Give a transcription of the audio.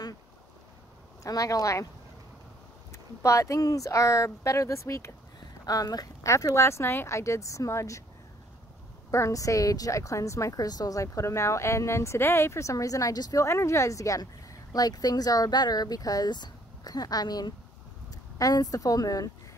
I'm not gonna lie. But things are better this week. After last night, I did smudge, burn sage, I cleansed my crystals, I put them out, and then today, for some reason, I just feel energized again. Like, things are better because, I mean, and it's the full moon.